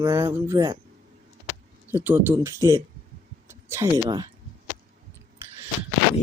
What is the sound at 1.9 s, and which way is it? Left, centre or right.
Speech, centre.